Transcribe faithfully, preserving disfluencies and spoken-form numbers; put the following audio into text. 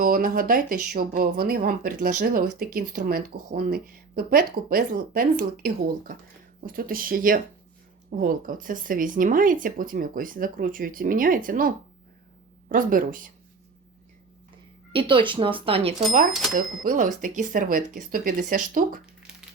Нагадайте, щоб вони вам предложили ось такий інструмент кухонний: пипетку, пензлик і голка. Ось тут ще є голка. Оце все знімається, потім якось закручується, міняється. Ну, розберусь. І точно останній товар — це купила ось такі серветки. сто п'ятдесят штук.